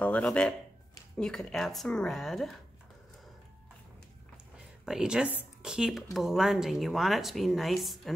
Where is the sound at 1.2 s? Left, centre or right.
Centre.